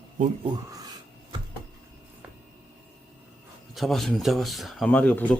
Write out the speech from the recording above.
잡았으면 잡았어. 한 마리가 부족.